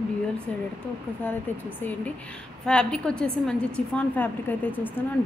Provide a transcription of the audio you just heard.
Dual సైడెడ్తో ఒక్కసారి అయితే చూసేయండి. ఫ్యాబ్రిక్ వచ్చేసి మంచి చిఫాన్ ఫ్యాబ్రిక్ అయితే చూస్తున్నాం.